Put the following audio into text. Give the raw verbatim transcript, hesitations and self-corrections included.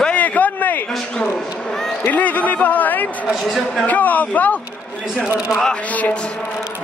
Where you gone, mate? You're leaving me behind? Come on, pal. Ah, shit.